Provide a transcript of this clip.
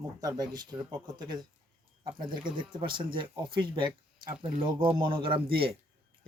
মুক্তার bag স্টোরের পক্ষ থেকে আপনাদেরকে দেখতে পাচ্ছেন যে অফিস ব্যাগ আপনার লোগো মনোগ্রাম দিয়ে।